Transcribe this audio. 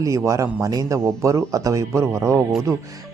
ಈ ವಾರ ಮನೆಯಿಂದ ಒಬ್ಬರು ಅಥವಾ ಇಬ್ಬರು ಹೊರಹೋಗುವುದು.